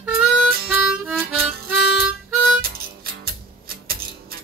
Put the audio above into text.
(no speech)